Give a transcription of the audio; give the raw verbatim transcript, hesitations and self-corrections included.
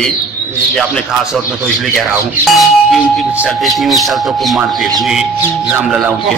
ये आपने खास तौर में तो इसलिए कह रहा हूँ कि उनकी कुछ शर्तें थी, उन शर्तों को मानते हुए रामलला उनके।